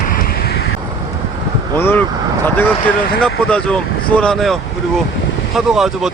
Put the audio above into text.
오늘 자전거길은 생각보다 좀 수월하네요. 그리고 파도가 아주.